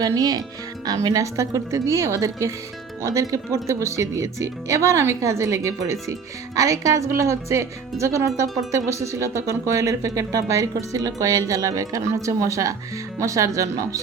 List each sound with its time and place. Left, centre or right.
0.0 s speech: right